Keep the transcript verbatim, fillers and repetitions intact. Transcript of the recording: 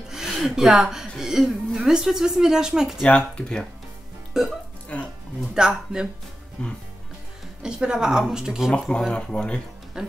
Ja, willst du jetzt wissen, wie der schmeckt? Ja, gib her. Da, nimm. Hm. Ich will aber auch ein Stückchen So macht man probieren. das aber nicht. Ein